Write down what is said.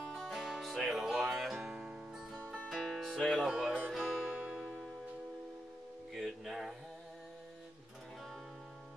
Sail away, sail away. Good night, moon.